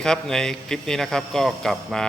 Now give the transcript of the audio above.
ครับในคลิปนี้นะครับก็กลับมา